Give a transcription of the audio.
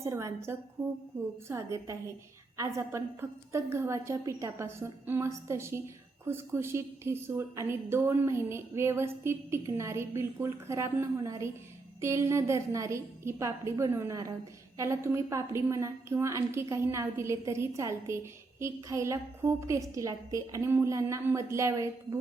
सर्वांचं खूप खूप स्वागत आहे. आज आपण फक्त गव्हाच्या पिठापासून मस्त अशी खुसखुशीत, ठिसूळ आणि 2 महिने व्यवस्थित टिकणारी, बिलकुल खराब न होणारी, तेल न धरणारी ही पापडी बनवणार आहोत. याला तुम्ही पापडी म्हणा किंवा आणखी काही नाव दिले तरी चालते. ही खायला खूप टेस्टी लागते आणि मुलांना मधल्या वेळेत भूक.